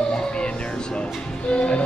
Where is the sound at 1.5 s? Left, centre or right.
Left.